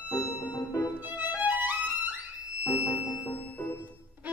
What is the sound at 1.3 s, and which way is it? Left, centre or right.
Violin, right.